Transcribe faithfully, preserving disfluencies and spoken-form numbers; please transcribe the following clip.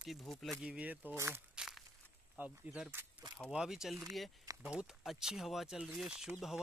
की धूप लगी हुई है, तो अब इधर हवा भी चल रही है, बहुत अच्छी हवा चल रही है, शुद्ध हवा।